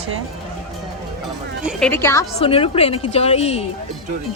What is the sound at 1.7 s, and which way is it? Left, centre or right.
A woman's voice, centre.